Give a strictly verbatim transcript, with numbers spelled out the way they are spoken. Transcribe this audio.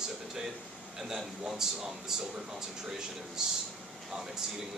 Precipitate, and then once um, the silver concentration is um, exceeding